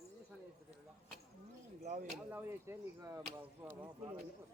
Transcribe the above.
లావు చేస్తే నీకు.